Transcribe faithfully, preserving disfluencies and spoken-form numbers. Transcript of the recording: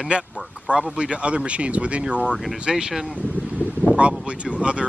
Network, probably to other machines within your organization, probably to other